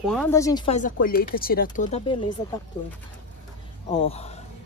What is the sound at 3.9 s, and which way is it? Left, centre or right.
Speech, centre.